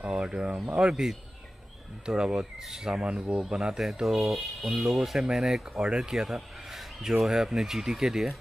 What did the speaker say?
और भी थोड़ा बहुत सामान वो बनाते हैं। तो उन लोगों से मैंने एक ऑर्डर किया था जो है अपने जीटी के लिए।